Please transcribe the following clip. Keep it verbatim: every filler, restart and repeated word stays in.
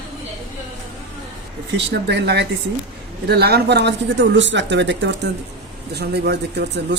Fish nut দেখেন লাগাইতেছি। এটা লাগানোর পর আমাদের কি করতে হবে, লুজ রাখতে হবে। দেখতে পাচ্ছেন সন্দেহ বয়স, দেখতে পাচ্ছেন লুজ।